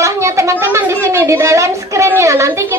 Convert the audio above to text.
Teman-teman di sini di dalam screennya. Nanti kita